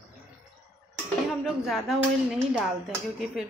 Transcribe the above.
ये हम लोग ज़्यादा ऑयल नहीं डालते हैं क्योंकि फिर।